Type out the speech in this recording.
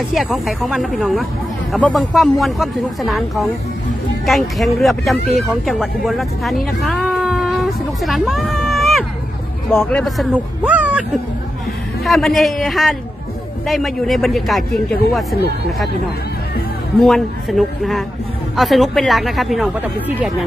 เชียร์ของไผของมันนะพี่น้องเนาะกับเบิ่งความม่วนความสนุกสนานของ การแข่งเรือประจำปีของจังหวัดอุบลราชธานีนะคะ สนุกสนานมาก บอกเลยว่าสนุกมาก ถ้าได้มาอยู่ในบรรยากาศจริงจะรู้ว่าสนุกนะคะพี่น้อง ม่วนสนุกนะคะ เอาสนุกเป็นหลักนะคะพี่น้องบ่ต้องไปซีเรียสหยัง